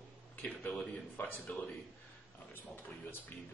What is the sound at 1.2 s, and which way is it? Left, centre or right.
Speech, left.